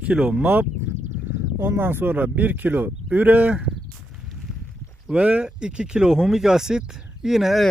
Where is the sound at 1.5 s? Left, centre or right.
Right.